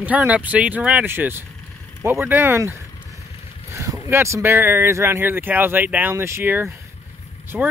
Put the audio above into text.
Turnip seeds and radishes. What we're doing, we got some bare areas around here the cows ate down this year. So we're